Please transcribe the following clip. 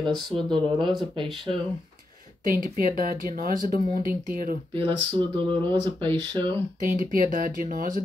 Pela sua dolorosa paixão. Tende piedade de nós e do mundo inteiro. Pela sua dolorosa paixão. Tende piedade de nós e